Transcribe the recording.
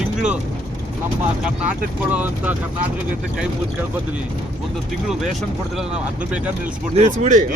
ತಿಂಗಳು ನಮ್ಮ ಕರ್ನಾಟಕ ಕೊಡುವಂತ ಕರ್ನಾಟಕ ಜನತೆ ಕೈ ಮುಗಿದು ಕೇಳ್ಕೊತೀನಿ, ಒಂದು ತಿಂಗಳು ರೇಷನ್ ಕೊಡ್ತಿಲ್ಲ ನಾವು ಅದನ್ನ ಬೇಕಾದ್ರೆ ನಿಲ್ಸ್ಬಿಟ್ಟು. ನಿಲ್ಸ್ಬಿಡಿ.